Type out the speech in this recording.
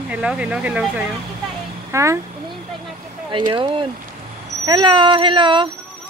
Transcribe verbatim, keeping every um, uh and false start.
Hello, hello, hello sa'yo. Ha? Hinihintay nga kita. Ayun. Hello, hello.